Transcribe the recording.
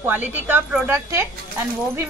Quality का product है and वो भी।